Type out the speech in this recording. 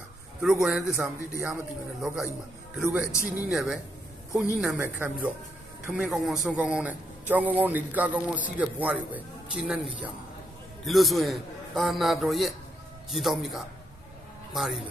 သူတို့ကိုယ်တိုင်သစ္စာမသိတရားမသိဘဲနဲ့လောကကြီးမှာဒီလိုပဲအချီးနည်းနဲ့ပဲဘုန်းကြီးနာမည်ခံပြီးတော့ထမင်းကောင်းကောင်းဆွမ်းကောင်းကောင်းနဲ့ကျောင်းကောင်းကောင်းနေကားကောင်းကောင်းစီးတဲ့ဘဝတွေပဲကျင့်နေနေကြမှာ။ဒီလိုဆိုရင်သာနာတော်ရဲ့ရေတောင်မြစ်ကဘာတွေလဲ။